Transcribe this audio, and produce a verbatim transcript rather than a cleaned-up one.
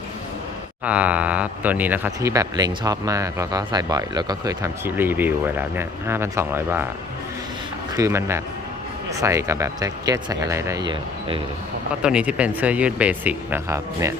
ครับตัวนี้นะครับที่แบบเล็งชอบมากแล้วก็ใส่บ่อย แล้วก็เคยทำคลิปรีวิวไว้แล้วเนี่ย ห้าพันสองร้อย บาท คือมันแบบใส่กับแบบแจ็คเก็ตใส่อะไรได้เยอะ เออ ก็ตัวนี้ที่เป็นเสื้อยืด basic นะครับ เนี่ย